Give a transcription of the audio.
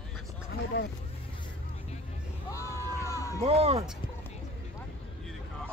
Come on.